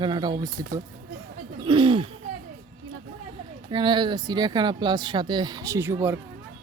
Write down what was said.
চিড়িয়াখানাটা অবস্থিত। এখানে চিড়িয়াখানা প্লাস সাথে শিশু পার্ক।